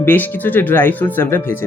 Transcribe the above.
বেশ কিছুটা dry fruits আমরা ভেজে।